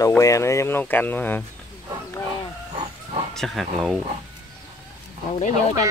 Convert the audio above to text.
Đậu que nữa giống nấu canh quá hả? Que. Chắc hạt lựu. Lựu để vô cho.